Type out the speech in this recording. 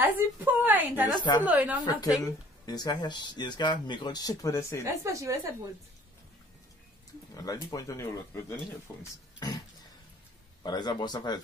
That's the point. I'm not slowing down nothing. You just can't hear, you just can't make out shit what they say. Especially with the headphones. I like the point on you with the headphones. But as a boss of.